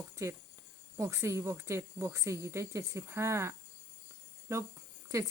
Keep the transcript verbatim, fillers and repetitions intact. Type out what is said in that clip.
เจ็ด บวกสี่บวกเจ็ดบวกสี่ได้เจ็ดสิบห้า ลบ